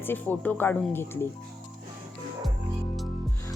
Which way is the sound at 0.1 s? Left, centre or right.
Centre.